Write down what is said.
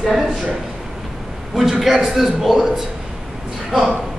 Demonstrate. Would you catch this bullet? No.